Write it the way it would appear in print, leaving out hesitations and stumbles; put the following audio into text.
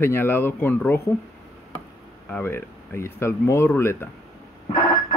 Señalado con rojo. A ver, ahí está el modo ruleta.